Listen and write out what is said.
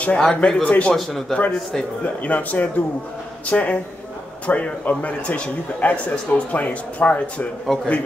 I agree with a portion of that statement. You know what I'm saying? Do chanting, prayer, or meditation. You can access those planes prior to leaving.